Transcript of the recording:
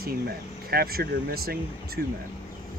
Men. Captured or missing, 2 men.